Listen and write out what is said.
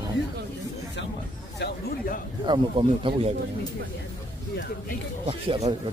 အဲ့မကောမင်းဓာတ်ပုံရိုက်တယ်။သွားရှက်သွား။